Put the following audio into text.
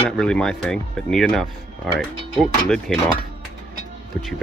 Not really my thing, but neat enough. All right. Oh, the lid came off. Put you